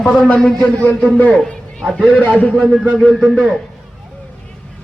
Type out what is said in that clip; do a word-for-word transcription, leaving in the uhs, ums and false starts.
సంపదలను అందించేందుకు వెళ్తుందో, ఆ దేవుడి ఆశీస్సులు అందించడానికి వెళ్తుందో.